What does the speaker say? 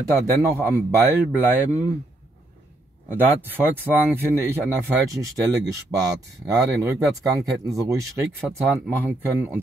Da dennoch am Ball bleiben. Da hat Volkswagen, finde ich, an der falschen Stelle gespart. Ja, den Rückwärtsgang hätten sie ruhig schräg verzahnt machen können und